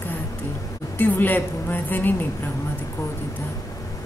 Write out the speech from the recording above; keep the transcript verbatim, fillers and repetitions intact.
Κάτι. Το τι βλέπουμε δεν είναι η πραγματικότητα.